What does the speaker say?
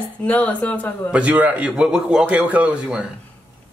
No, that's what I'm talking about. But you were out. Okay, what color was you wearing?